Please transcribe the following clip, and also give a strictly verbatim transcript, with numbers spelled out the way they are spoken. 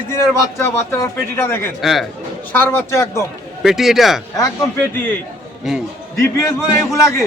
দিনের বাচ্চা, বাচ্চাটার পেটিটা দেখেন। হ্যাঁ। সার বাচ্চা একদম। পেটি এটা? একদম পেটি। হুম। ডিপিএস বলে এগুলাকে।